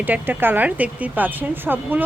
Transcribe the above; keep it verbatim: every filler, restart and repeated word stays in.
এটা একটা কালার দেখতেই পাচ্ছেন সবগুলো।